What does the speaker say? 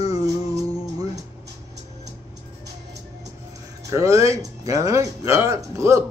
Blah.